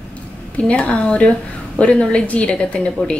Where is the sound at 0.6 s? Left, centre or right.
Left.